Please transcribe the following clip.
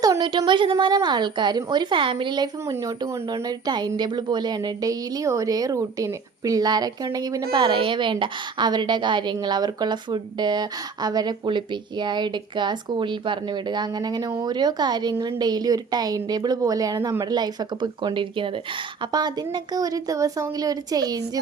99% ആൾക്കാരും ഒരു family life മുന്നോട്ട് കൊണ്ടുപോകുന്ന ഒരു ടൈം ടേബിൾ പോലെയാണ്. ഡെയിലി ഒരേ റൂട്ടീന്. പിള്ളേരൊക്കെ ഉണ്ടെങ്കിൽ പിന്നെ പറയേ വേണ്ട. അവരുടെ കാര്യങ്ങൾ, അവർക്കുള്ള ഫുഡ്, അവരെ കുളിപ്പിക്കുക, എടുക്കുക, സ്കൂളിൽ പറഞ്ഞു വിടുക, അങ്ങനെ അങ്ങനെ ഓരോ കാര്യങ്ങളും ഡെയിലി ഒരു ടൈം ടേബിൾ പോലെയാണ് നമ്മുടെ ലൈഫൊക്കെ പോയിക്കൊണ്ടിരിക്കുന്നത്. അപ്പോൾ അതിനൊക്കെ ഒരു ദിവസമെങ്കിലും ഒരു ചേഞ്ച്.